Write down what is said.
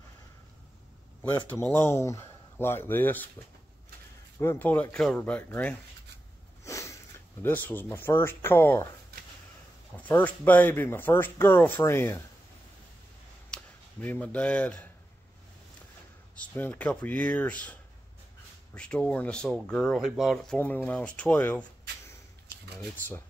Left them alone like this, but go ahead and pull that cover back, Graham. But this was my first car, my first baby, my first girlfriend. Me and my dad spent a couple years restoring this old girl. He bought it for me when I was 12. But it's a